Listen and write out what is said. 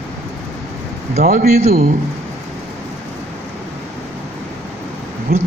దావీదు.